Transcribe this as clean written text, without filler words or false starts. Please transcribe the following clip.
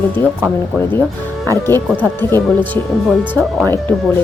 দিও, কমেন্ট করে দিও, আর কে কোথার থেকে বলছো একটু বলে।